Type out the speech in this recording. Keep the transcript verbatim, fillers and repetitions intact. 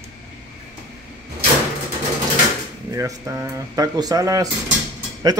Ya está. Tacos Salas. Estos